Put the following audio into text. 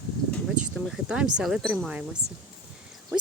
Бачите, ми хитаємося, але тримаємося. Ось.